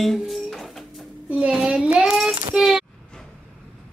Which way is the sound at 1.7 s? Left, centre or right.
Centre.